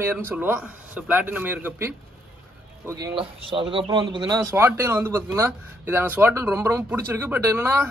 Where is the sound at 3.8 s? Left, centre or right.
Right.